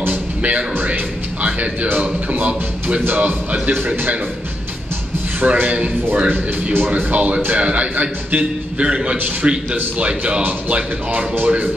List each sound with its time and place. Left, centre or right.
0.1 s music: right
1.4 s a man's voice: right
5.4 s a man's voice: right